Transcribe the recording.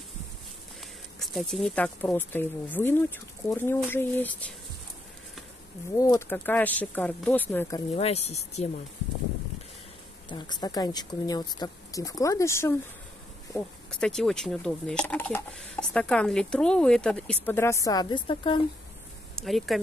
Кстати, не так просто его вынуть. Вот корни уже есть. Вот какая шикардосная корневая система. Так, стаканчик у меня вот с таким вкладышем. О, кстати, очень удобные штуки. Стакан литровый, это из-под рассады стакан.